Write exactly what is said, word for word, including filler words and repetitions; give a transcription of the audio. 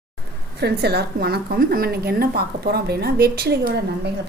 Friends எல்லாருக்கும் வணக்கம். நம்ம இன்றைக்கி என்ன பார்க்க போகிறோம் அப்படின்னா, வெற்றிலையோட நன்மைகளை.